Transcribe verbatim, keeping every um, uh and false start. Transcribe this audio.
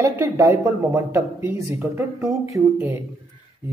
Electric dipole momentum P is equal to two Q A.